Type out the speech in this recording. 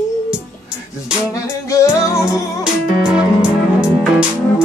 Just don't let it go.